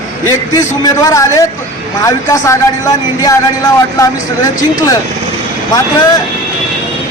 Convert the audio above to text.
31 उमेदवार आले. महाविकास आघाडीला आणि इंडिया आघाडीला वाटलं आम्ही सगळे जिंकलं, मात्र.